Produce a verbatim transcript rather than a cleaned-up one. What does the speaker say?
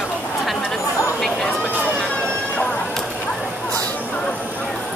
Ten minutes, making it as quick as I can.